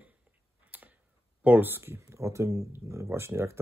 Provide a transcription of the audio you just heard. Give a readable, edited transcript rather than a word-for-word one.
Polski. O tym właśnie, jak